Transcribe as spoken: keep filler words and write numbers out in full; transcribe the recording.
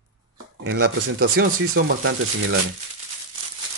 En la presentación sí son bastante similares.